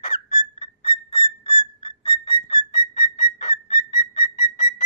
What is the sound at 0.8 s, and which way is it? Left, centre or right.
Whistle, centre.